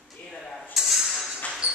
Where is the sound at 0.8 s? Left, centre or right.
Centre.